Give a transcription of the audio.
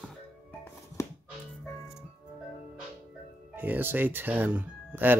PSA 10. That